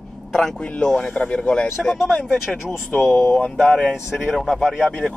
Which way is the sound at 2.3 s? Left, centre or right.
Centre.